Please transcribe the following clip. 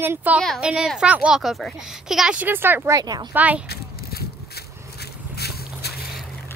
And then front walkover. Okay, guys, she's gonna start right now. Bye.